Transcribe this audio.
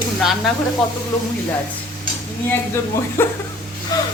রান্নাঘরে কতগুলো মহিলা আছে, ইনি একজন মহিলা।